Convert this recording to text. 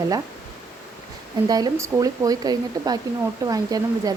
എന്തായാലും സ്കൂളിൽ പോയി കഴിഞ്ഞിട്ട് ബാക്കി നോട്ട് വാങ്ങിക്കാമെന്നും വിചാരിച്ചു.